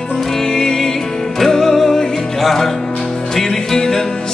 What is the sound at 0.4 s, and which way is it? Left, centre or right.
Music, left.